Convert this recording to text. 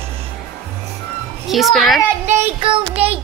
Can you spin around?